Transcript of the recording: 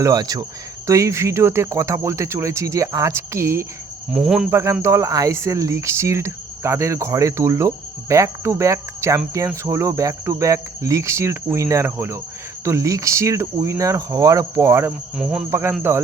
ভালো আছো। তো এই ভিডিওতে কথা বলতে চলেছি যে আজকে মোহনবাগান দল ISL league shield তাদের ঘরে তুললো, back to back champions হলো, back to back league shield winner হলো। তো league shield winner হওয়ার পর মোহনবাগান দল।